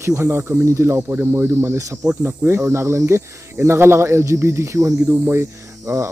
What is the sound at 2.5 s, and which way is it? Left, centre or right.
Speech, right.